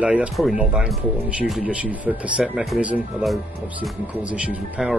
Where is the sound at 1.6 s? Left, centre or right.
Right.